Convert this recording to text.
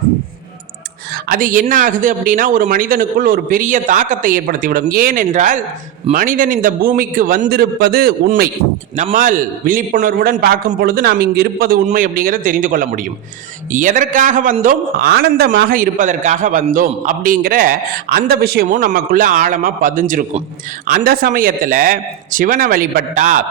அது என்ன ஆகுது அப்படின்னா, ஒரு மனிதனுக்குள் ஒரு பெரிய தாக்கத்தை ஏற்படுத்திவிடும். ஏனென்றால் மனிதன் இந்த பூமிக்கு வந்திருப்பது உண்மை. நம்மால் விழிப்புணர்வுடன் பார்க்கும் பொழுது நாம் இங்கு இருப்பது உண்மை அப்படிங்கிறத தெரிந்து கொள்ள முடியும். எதற்காக வந்தோம்? ஆனந்தமாக இருப்பதற்காக வந்தோம் அப்படிங்கிற அந்த விஷயமும் நமக்குள்ள ஆழமா பதிஞ்சிருக்கும். அந்த சமயத்துல சிவனை வழிபட்டா